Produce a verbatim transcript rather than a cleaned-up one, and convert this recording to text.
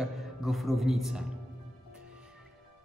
Gofrownicę.